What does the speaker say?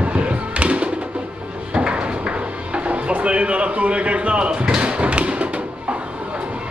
Dwa sneje na ratunek jak znalazł.